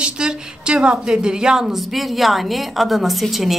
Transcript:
Cevap nedir? Yalnız bir, yani Adana seçeneği.